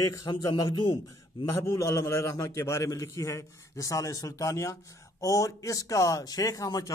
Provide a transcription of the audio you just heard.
शेख हमजा मखदूम महबूब आलम अलैहि रहमा के बारे में लिखी है रिसाला सुल्तानिया। और इसका शेख अहमद।